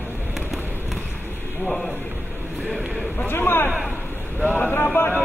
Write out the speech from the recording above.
Поджимай! Отрабатывай.